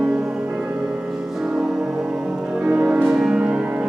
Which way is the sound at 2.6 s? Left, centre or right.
Centre.